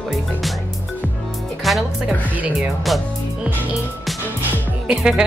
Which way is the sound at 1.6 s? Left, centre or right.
Centre.